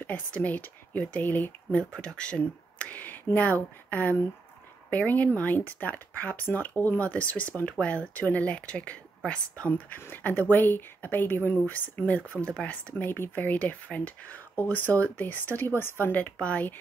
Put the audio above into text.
Estimate your daily milk production. Now, bearing in mind that perhaps not all mothers respond well to an electric breast pump, and the way a baby removes milk from the breast may be very different. Also, the study was funded by